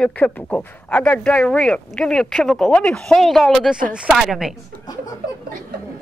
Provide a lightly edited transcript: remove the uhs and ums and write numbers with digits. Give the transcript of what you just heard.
A chemical. I got diarrhea. Give me a chemical. Let me hold all of this inside of me.